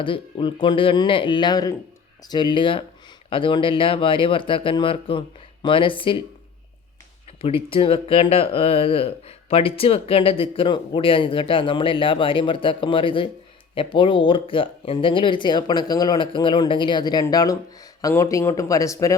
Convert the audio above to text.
അത് ഉൾക്കൊണ്ട് തന്നെ എല്ലാവരും ചൊല്ലുക. അതുകൊണ്ട് എല്ലാ ഭാര്യ ഭർത്താക്കന്മാർക്കും മനസ്സിൽ പിടിച്ച് വെക്കേണ്ട, പഠിച്ച് വെക്കേണ്ട ദിക്റും കൂടിയാണിത് കേട്ടോ. നമ്മളെല്ലാ ഭാര്യയും ഭർത്താക്കന്മാരും ഇത് എപ്പോഴും ഓർക്കുക. എന്തെങ്കിലും ഒരു പിണക്കങ്ങളോ ഇണക്കങ്ങളോ ഉണ്ടെങ്കിൽ അത് രണ്ടാളും അങ്ങോട്ടും ഇങ്ങോട്ടും പരസ്പരം.